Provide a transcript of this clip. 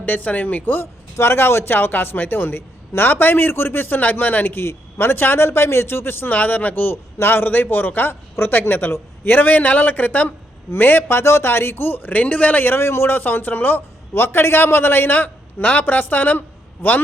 Updates అనేవి మీకు త్వరగా వచ్చే అవకాశం అయితే ఉంది. నాపై మీరు కురిపిస్తున్న అభిమానానికి, మన ఛానల్పై మీరు చూపిస్తున్న ఆదరణకు నా హృదయపూర్వక కృతజ్ఞతలు. 20 నెలల క్రితం మే 10వ తారీఖు 2023వ సంవత్సరంలో ఒక్కడిగా మొదలైన నా ప్రస్థానం.